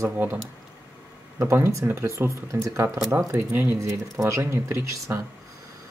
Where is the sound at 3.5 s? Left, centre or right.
Right.